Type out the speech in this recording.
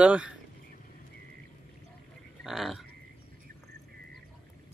Đó.